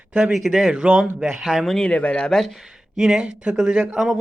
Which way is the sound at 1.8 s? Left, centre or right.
Left.